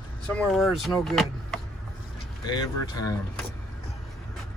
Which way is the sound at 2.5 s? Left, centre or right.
Centre.